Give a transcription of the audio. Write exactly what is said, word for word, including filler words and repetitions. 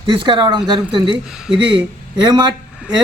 తీసుకురావడం జరుగుతుంది. ఇది ఏమా.